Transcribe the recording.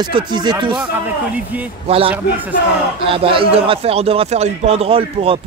Se cotiser tous. Avec Olivier. Voilà. Gerbier, ça sera... Ah bah, on devrait faire une banderole pour.